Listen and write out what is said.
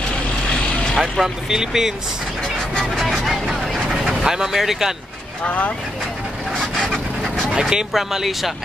I'm from the Philippines. I'm American. I came from Malaysia.